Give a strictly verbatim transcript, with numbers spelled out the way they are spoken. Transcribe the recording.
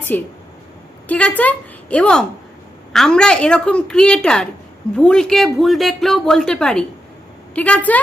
ঠিক আছে? এবং আমরা এরকম ক্রিয়েটার ভুলকে ভুল দেখলেও বলতে পারি, ঠিক আছে?